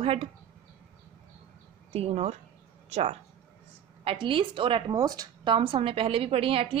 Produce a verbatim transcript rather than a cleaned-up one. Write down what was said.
Head, तीन और चार। एटलीस्ट और at most terms हमने पहले भी पढ़ी हैं। एटलीस्ट।